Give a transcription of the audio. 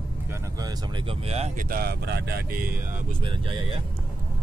Dan assalamualaikum ya, kita berada di Bus Medan Jaya ya.